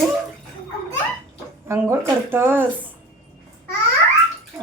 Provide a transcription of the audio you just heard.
आंघोळ करतोस?